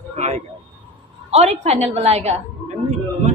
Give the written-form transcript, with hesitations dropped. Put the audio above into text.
आएगा। और एक फाइनल वाला आएगा। नहीं।